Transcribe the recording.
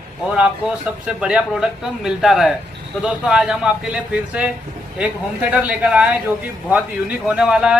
और आपको सबसे बढ़िया प्रोडक्ट मिलता रहे। तो दोस्तों आज हम आपके लिए फिर से एक होम थिएटर लेकर आए हैं जो कि बहुत यूनिक होने वाला है।